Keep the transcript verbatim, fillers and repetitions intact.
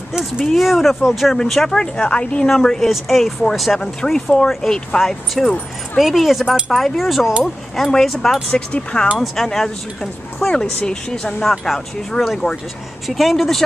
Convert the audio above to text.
This beautiful German Shepherd, uh, I D number is A four seven three four eight five two. Baby is about five years old and weighs about sixty pounds, and as you can clearly see, she's a knockout. She's really gorgeous. She came to the shelter.